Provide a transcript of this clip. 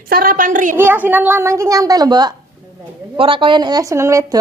Sarapan ri. Iki yasinan lanang ki nyantai lho, Mbak. Ora kaya nek yasinan wedok.